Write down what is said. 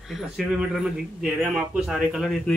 80 रुपये मीटर में दे रहे हैं हम आपको सारे कलर इतने।